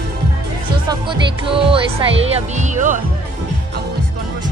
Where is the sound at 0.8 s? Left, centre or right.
Centre.